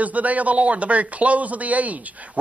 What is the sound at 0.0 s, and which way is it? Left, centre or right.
Speech, right.